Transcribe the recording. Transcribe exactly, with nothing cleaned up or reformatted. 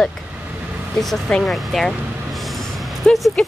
Look, there's a thing right there. Let's look at.